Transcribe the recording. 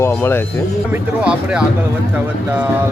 મળે છે. મિત્રો, આપણે આગળ વધતા વધતા.